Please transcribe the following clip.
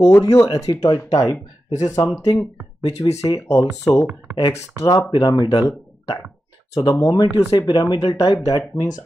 Choreoathetoid type, this is something which we say also extrapyramidal type. So the moment you say pyramidal type, that means